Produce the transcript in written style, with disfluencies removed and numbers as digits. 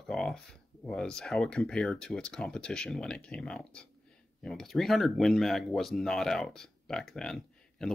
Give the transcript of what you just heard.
Off was how it compared to its competition when it came out. You know, the 300 Win Mag was not out back then, and the